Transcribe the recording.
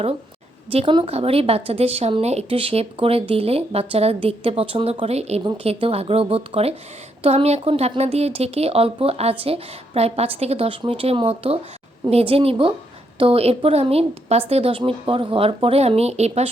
যে কোনো খাবারই বাচ্চাদের সামনে একটু শেপ করে দিলে বাচ্চারা দেখতে পছন্দ করে এবং খেতেও আগ্রহ বোধ করে। তো আমি এখন ঢাকনা দিয়ে ঢেকে অল্প আছে প্রায় 5 থেকে 10 মিনিটের মতো ভেজে নিব। তো এরপর আমি 5 থেকে 10 মিনিট পর হওয়ার পরে আমি এই পাশ।